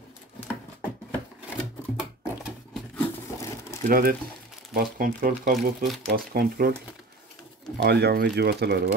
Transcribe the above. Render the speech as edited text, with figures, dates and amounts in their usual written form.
Bir adet bas kontrol kablosu, bas kontrol alyan ve cıvataları var.